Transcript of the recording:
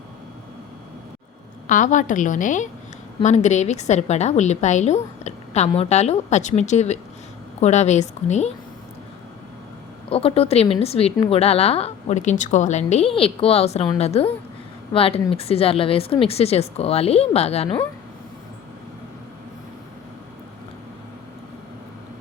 ఆ వాటర్లోనే మన గ్రేవీకి సరిపడా ఉల్లిపాయలు, టమోటాలు, పచ్చిమిర్చి కూడా వేసుకుని ఒక 2-3 మినిట్స్ వీటిని కూడా అలా ఉడికించుకోవాలండి. ఎక్కువ అవసరం ఉండదు. వాటిని మిక్సీ జార్లో వేసుకుని మిక్సీ చేసుకోవాలి బాగాను.